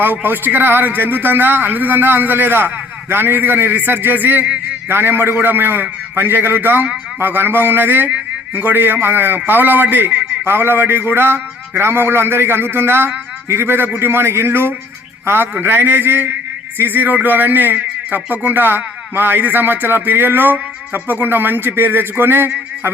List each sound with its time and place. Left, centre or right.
0.0 s a man's voice: right
10.4 s a man's voice: right